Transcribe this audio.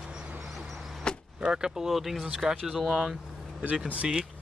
There are a couple little dings and scratches along, as you can see.